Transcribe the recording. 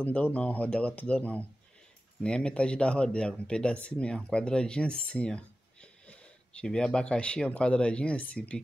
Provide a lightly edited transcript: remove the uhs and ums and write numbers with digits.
Grandão não, rodela toda não. Nem a metade da rodela, um pedacinho mesmo, quadradinho assim, ó. Se tiver abacaxi, é um quadradinho assim, pequeno.